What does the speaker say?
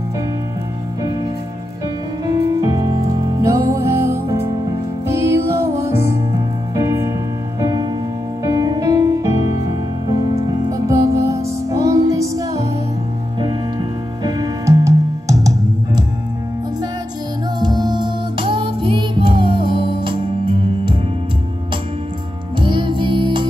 No hell below us, above us only sky. Imagine all the people living.